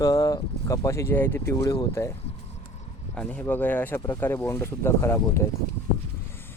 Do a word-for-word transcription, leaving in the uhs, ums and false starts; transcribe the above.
कपाशी जे आहे ते पिवळे होत आहे आणि हे बघा, हे अशा प्रकारे बोंडसुद्धा खराब होत आहेत.